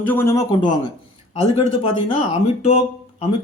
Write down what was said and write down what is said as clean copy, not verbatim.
கொஞ்சம் கொஞ்சமாக கொண்டு வாங்க. அதுக்கடுத்து பார்த்தீங்கன்னா.